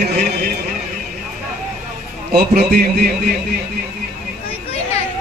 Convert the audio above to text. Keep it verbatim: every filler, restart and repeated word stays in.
अप्रतिम.